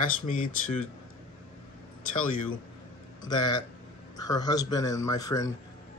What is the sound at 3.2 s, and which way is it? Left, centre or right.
Speech, centre.